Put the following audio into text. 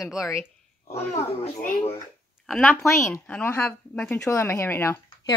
Blurry. All I can do is walk away. I'm not playing. I don't have my controller in my hand right now. Here.